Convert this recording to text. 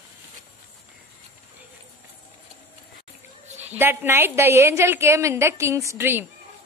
That night the angel came in the king's dream.